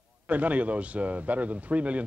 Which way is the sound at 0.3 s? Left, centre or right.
Right.